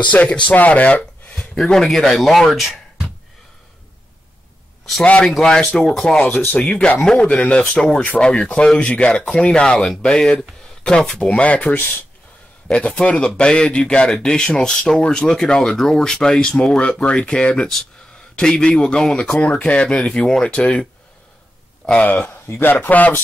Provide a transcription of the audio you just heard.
The second slide out, you're going to get a large sliding glass door closet, so you've got more than enough storage for all your clothes. You got a queen island bed, comfortable mattress. At the foot of the bed, you've got additional storage. Look at all the drawer space, more upgrade cabinets. TV will go in the corner cabinet if you want it to. You've got a privacy